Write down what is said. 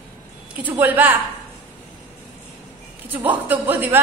কিছু বলবা? কিছু বক্তব্য দিবা?